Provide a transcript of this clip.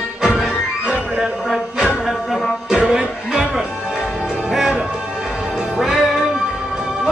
You ain't never had a friend, never had a friend. You ain't never had a friend.